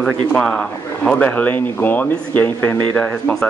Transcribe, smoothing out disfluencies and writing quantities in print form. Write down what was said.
Aqui com a Roberlene Gomes, que é enfermeira responsável